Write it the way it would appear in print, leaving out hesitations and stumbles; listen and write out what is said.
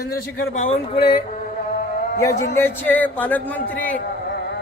चंद्रशेखर बावनकुळे, या जिल्ह्याचे पालकमंत्री.